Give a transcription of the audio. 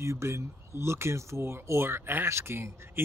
You've been looking for or asking.